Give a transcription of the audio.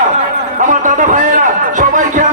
আমার দাদা ভাইয়েরা, সবাইকে।